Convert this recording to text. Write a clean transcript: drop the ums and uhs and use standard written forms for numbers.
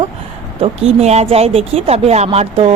তো কি নেওয়া যায় দেখি। তবে আমার তো